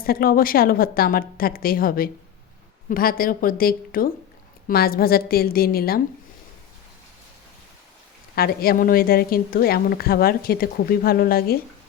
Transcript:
থাকলে অবশ্যই আলু ভর্তা আমার থাকতেই হবে। ভাতের ওপর দিয়ে একটু মাছ ভাজার তেল দিয়ে নিলাম। আর এমন ওয়েদারে কিন্তু এমন খাবার খেতে খুবই ভালো লাগে।